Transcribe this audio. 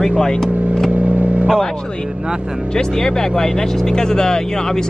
Brake light. No, actually, dude, nothing. Just the airbag light, and that's just because of the, you know, obviously.